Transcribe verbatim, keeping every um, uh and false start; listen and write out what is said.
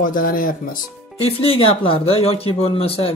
Foydalanyapmiz. Ifli gaplarda yoki bo'lmasa.